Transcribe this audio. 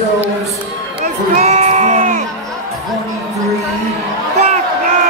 Let's go! 2023. Fuck no!